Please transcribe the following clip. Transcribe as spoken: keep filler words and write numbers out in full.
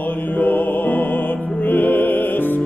Your Christmas.